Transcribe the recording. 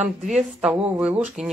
2 столовые ложки, не